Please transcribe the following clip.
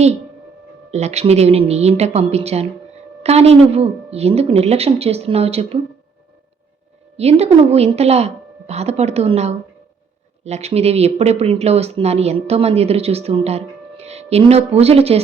లక్ష్మీదేవిని నీ ఇంటకు పంపించాను. కానీ నువ్వు ఎందుకు నిర్లక్ష్యం చేస్తున్నావు చెప్పు? ఎందుకు నువ్వు ఇంతలా బాధపడుతూ ఉన్నావు? లక్ష్మీదేవి ఎప్పుడెప్పుడు ఇంట్లో వస్తుందా అని ఎంతోమంది ఎదురు చూస్తూ ఉంటారు. ఎన్నో పూజలు చేస్తారు.